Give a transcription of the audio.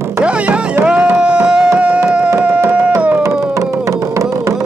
Yo, yo, yo.